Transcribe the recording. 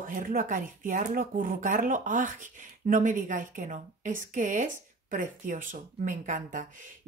Cogerlo, acariciarlo, acurrucarlo. ¡Ay! No me digáis que no. Es que es precioso, me encanta.